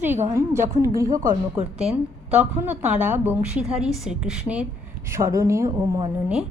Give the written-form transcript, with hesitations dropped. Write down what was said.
স্ত্রীগণ যখন গৃহকর্ম করতেন তখনও তাঁরা বংশীধারী শ্রীকৃষ্ণের স্মরণে ও মননে।